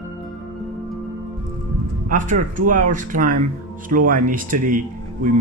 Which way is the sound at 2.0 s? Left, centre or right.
Right.